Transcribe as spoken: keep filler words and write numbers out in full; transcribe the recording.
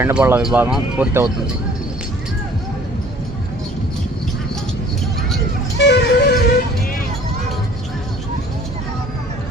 రెండు బళ్ళ విభాగం పూర్తి అవుతుంది.